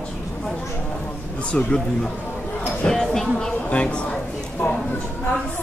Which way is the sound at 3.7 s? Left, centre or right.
Centre.